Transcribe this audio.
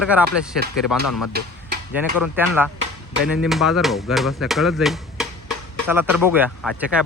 करा आपल्या शेतकरी बांधवांमध्ये, जेणेकरून त्यांना दैनंदिन बाजारभाव घरबसल्या कळत जाईल. चला तर बघूया आजच्या काय.